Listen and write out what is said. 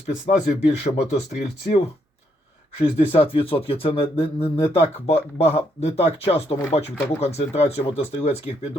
Спецназів, більше мотострільців. 60%. Це не так часто ми бачимо таку концентрацію мотострілецьких підрозділів.